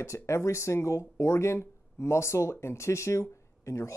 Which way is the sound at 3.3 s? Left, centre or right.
Left.